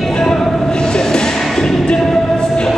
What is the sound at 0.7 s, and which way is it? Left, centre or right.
Train, centre.